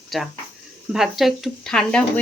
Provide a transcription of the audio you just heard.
ভাতটা একটু ঠান্ডা হয়ে।